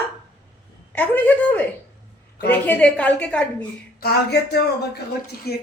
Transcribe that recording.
এখনই খেতে হবে? রেখে দে, কালকে কাটবি। কালকে তো অপেক্ষা করছি। কেক।